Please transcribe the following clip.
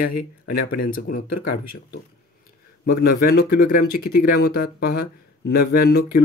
आहे आणि आपण यांचं गुणोत्तर काढू शकतो. मग 99 किलोग्रॅमचे किती ग्रॅम होतात पहा, 99 किलो.